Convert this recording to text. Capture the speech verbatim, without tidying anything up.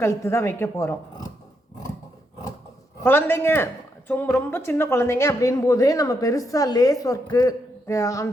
கழுத்து தான் வைக்க போகிறோம். குழந்தைங்க சும் ரொம்ப சின்ன குழந்தைங்க அப்படின் போது நம்ம பெருசாக லேஸ் ஒர்க்கு அந்த.